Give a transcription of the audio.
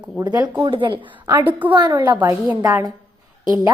കൂടുതൽ കൂടുതൽ അടുക്കുവാനുള്ള വഴി എന്താണ്? എല്ലാ